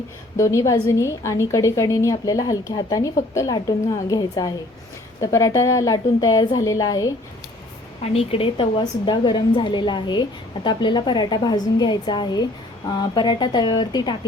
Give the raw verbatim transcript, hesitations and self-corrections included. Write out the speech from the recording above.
दोन्ही बाजूनी आणि कडेकडेनी आपल्याला हलक्या हाताने फक्त लाटून घ्यायचा आहे. तर पराठा लाटून तयार झालेला आहे आणि इकडे तवासुद्धा गरम झालेला आहे. आता आपल्याला पराठा भाजून घ्यायचा आहे. पराठा तव्यावरती टाकला.